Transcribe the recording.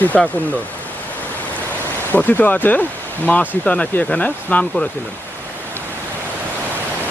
সীতাকুণ্ড। কথিত আছে মা সীতা নাকি এখানে স্নান করেছিলেন।